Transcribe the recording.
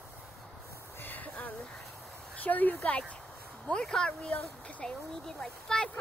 Show you guys more cartwheels because I only did like 5.